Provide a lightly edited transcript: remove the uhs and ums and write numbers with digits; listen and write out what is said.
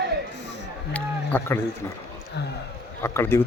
అక్కడ దిగుతున్నారు. అక్కడ.